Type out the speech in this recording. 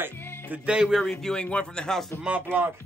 Today we are reviewing one from the house of Montblanc.